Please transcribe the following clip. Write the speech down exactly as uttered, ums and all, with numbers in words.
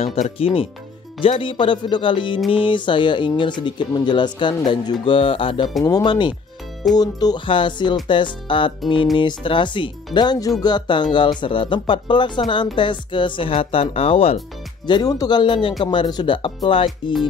Yang terkini. Jadi pada video kali ini saya ingin sedikit menjelaskan dan juga ada pengumuman nih untuk hasil tes administrasi dan juga tanggal serta tempat pelaksanaan tes kesehatan awal. Jadi untuk kalian yang kemarin sudah apply.